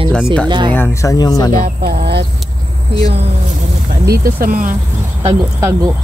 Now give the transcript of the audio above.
Lanta na yan. Saan yung So, ano? Dapat yung ano pa, dito sa mga tago-tago.